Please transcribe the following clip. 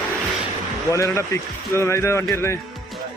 ബൊലേറോയുടെ പിക്ക് ഇത് വണ്ടി വരുന്നത്.